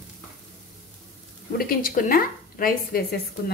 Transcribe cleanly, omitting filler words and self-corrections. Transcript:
ఉడికించుకున్న రైస్ వేసేసుకుందాం.